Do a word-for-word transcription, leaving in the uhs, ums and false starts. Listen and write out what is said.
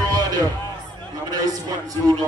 Road. I'm nice one.